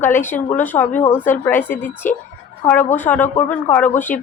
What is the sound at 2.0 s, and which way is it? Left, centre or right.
Speech, left.